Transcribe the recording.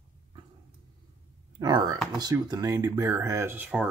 All right, let's see what the Nandi Bear has as far